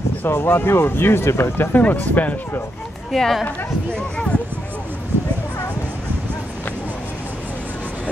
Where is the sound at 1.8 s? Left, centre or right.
Left.